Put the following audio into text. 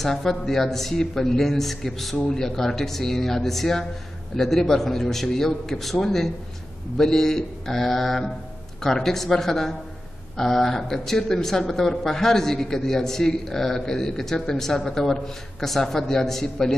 کثافت د عدسیې په لینز، کپسول یا کارټکس، یعنی عدسیه له درې برخو نه جوړ شوی، یو کپسول دی، بلې کارټکس برخه ده. که چېرته مثال په تور په هر ځای کې که د عدسیې، که چېرته مثال په تور کثافت د عدسیې په.